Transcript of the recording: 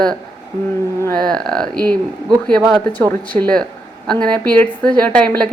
ഈ ഗുഹ്യഭാഗത്ത് ചൊറിച്ചിൽ, അങ്ങനെ പീരിയഡ്സ് ടൈമിലൊക്കെ.